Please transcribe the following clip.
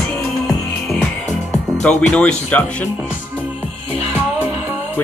Dolby noise reduction,